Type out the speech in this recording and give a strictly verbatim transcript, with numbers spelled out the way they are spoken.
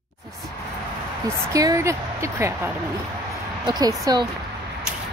He scared the crap out of me. Okay, so.